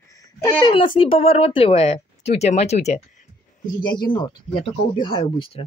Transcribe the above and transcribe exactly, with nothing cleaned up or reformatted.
А ты у нас неповоротливая, тютя-матютя. Я енот, я только убегаю быстро.